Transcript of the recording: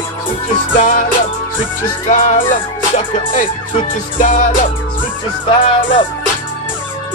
Switch your style up, switch your style up, sucker, hey. Switch your style up, switch your style up.